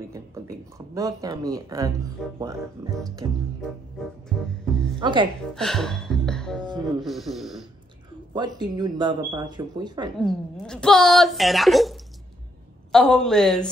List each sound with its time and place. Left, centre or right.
0.1 s speech: centre
5.0 s speech: centre
5.5 s a woman's voice: centre
8.4 s speech: centre
10.1 s a woman's voice: centre